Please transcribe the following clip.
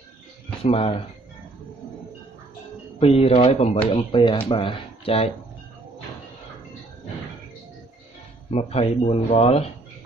ស្មើ208អំពែបាទចែក24វ៉ុល។